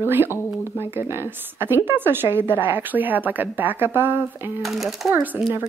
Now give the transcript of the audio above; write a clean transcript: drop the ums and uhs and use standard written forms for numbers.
Really old, my goodness. I think that's a shade that I actually had like a backup of, and of course I never